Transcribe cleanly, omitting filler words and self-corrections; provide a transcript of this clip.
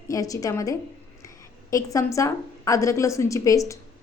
या चिटामध्ये 1 चमचा अद्रक लसूणची पेस्ट.